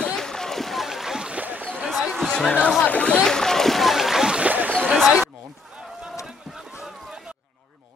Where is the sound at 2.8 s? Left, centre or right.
Left.